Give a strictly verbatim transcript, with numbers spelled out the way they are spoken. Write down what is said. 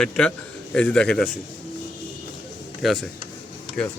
সাইডটা এই যে দেখাইতেছি, ঠিক আছে, ঠিক আছে।